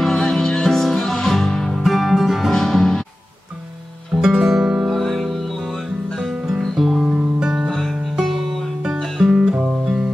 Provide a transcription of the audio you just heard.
I just go. I'm more than.